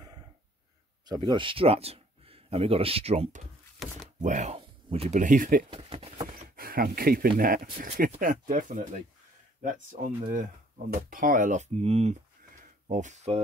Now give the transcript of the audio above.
So we've got a strut and we've got a stromp. Well, would you believe it? I'm keeping that. Definitely. That's on the pile of